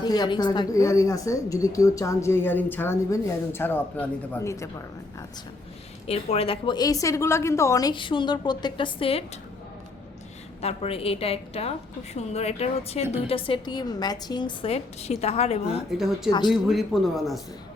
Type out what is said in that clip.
আপনারা কিন্তু ইয়ারিং আছে, যদি কেউ চান যে ইয়ারিং ছাড়া নেবেন, ইয়ারিং ছাড়াও আপনারা নিতে পারবেন। নিতে পারবেন। আচ্ছা, এরপরে দেখাবো এই সেটগুলো কিন্তু অনেক সুন্দর প্রত্যেকটা সেট। তারপরে এটা একটা খুব সুন্দর, এটা হচ্ছে দুইটা সেটই ম্যাচিং সেট, সীতাহার এবং এটা হচ্ছে 2 ভরি 15 আনা আছে।